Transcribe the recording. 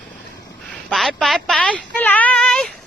ไปไปไปหลาย